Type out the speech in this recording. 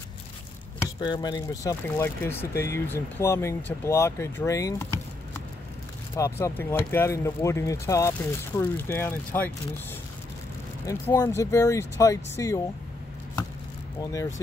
Experimenting with something like this that they use in plumbing to block a drain. Pop something like that in the wood in the top and it screws down and tightens and forms a very tight seal on there.